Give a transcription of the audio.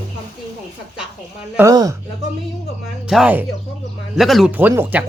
ความจริงของสัจจะของมันนะ เออ แล้วก็ไม่ยุ่งกับมัน ใช่ ไม่เกี่ยวข้องกับมัน แล้วก็หลุดพ้นออกจาก